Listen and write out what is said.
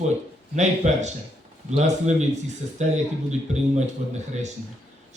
Найперше, благослови всіх сестер, які будуть приймати водне хрещення.